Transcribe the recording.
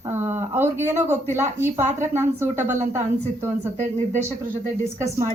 ಅವ್ರಿಗೇನೋ ಗೊತ್ತಿಲ್ಲ, ಈ ಪಾತ್ರಕ್ಕೆ ನಾನು ಸೂಟಬಲ್ ಅಂತ ಅನಿಸಿತ್ತು ಅನ್ಸುತ್ತೆ. ನಿರ್ದೇಶಕರ ಜೊತೆ ಡಿಸ್ಕಸ್ ಮಾಡಿ.